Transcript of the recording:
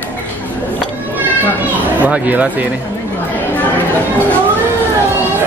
Wah, gila sih ini.